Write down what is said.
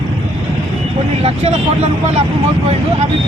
కొన్ని లక్షల కోట్ల రూపాయలు అప్పు మోసిపోయిండు. అవి.